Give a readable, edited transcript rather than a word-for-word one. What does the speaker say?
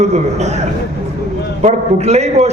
तुम्ही, पण कुठलीही गोष्ट.